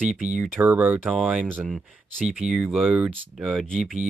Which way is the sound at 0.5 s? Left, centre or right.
Right.